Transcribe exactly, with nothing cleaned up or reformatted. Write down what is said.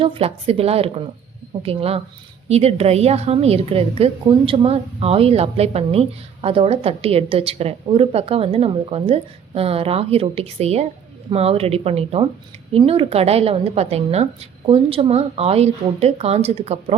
ஃப்ளெக்சிபிளாக இருக்கணும், ஓகேங்களா? இது ட்ரை ஆகாமல் இருக்கிறதுக்கு கொஞ்சமாக ஆயில் அப்ளை பண்ணி அதோட தட்டி எடுத்து வச்சுக்கிறேன். ஒரு பக்கம் வந்து நம்மளுக்கு வந்து ராகி ரொட்டிக்கு செய்ய மாவு ரெடி பண்ணிட்டோம். இன்னொரு கடாயில் வந்து பார்த்திங்கன்னா கொஞ்சமாக ஆயில் போட்டு காஞ்சதுக்கப்புறம்.